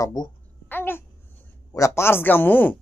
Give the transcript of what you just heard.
আব্বু ওটা পার্স গামু।